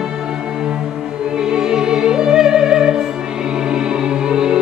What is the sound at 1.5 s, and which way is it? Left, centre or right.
Music, centre.